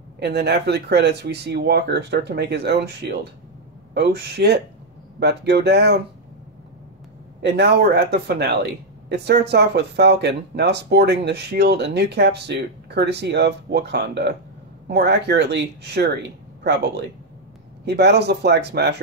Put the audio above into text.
And then after the credits, we see Walker start to make his own shield. Oh shit, about to go down. And now we're at the finale. It starts off with Falcon, now sporting the shield and new cap suit, courtesy of Wakanda. More accurately, Shuri, probably. He battles the Flag Smashers.